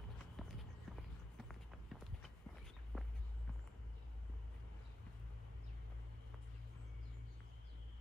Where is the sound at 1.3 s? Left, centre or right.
Centre.